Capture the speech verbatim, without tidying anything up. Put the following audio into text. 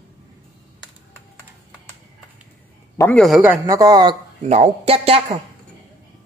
Bấm vô thử coi nó có nổ chát chát không.